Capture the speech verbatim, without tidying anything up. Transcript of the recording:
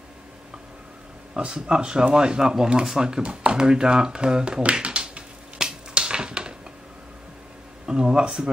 That's actually, I like that one. That's like a very dark purple. Oh, that's a very